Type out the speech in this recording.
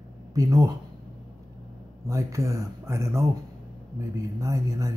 Pinot, like, I don't know, maybe 90,